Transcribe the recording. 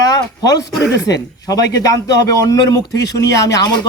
ফরজ করে দিয়েছেন। সবাইকে জানতে হবে, অন্যের মুখ থেকে শুনিয়ে আমি আমল।